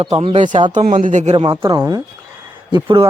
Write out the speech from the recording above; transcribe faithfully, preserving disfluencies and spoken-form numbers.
తొంభై శాతం మంది దగ్గర మాత్రం ఇప్పుడు.